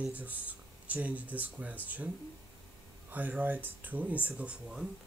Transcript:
Change this question. I write 2 instead of 1.